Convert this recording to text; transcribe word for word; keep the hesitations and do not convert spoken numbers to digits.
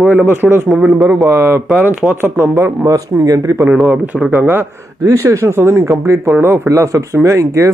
Mobile number, students mobile number, parents WhatsApp number must நீங்கள் entry பண்ணணும் அப்படின்னு சொல்லியிருக்காங்க. ரிஜிஸ்ட்ரேஷன்ஸ் வந்து நீங்கள் கம்ப்ளீட் பண்ணணும் எல்லா ஸ்டெப்ஸுமே. இன்கேஸ்.